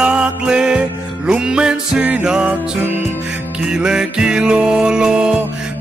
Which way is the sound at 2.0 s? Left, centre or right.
Right.